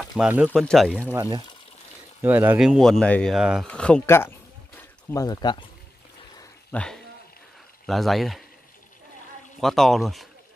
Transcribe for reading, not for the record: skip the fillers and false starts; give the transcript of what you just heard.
Mà nước vẫn chảy nhé các bạn nhé. Như vậy là cái nguồn này không cạn, không bao giờ cạn. Đây, lá giấy này, quá to luôn.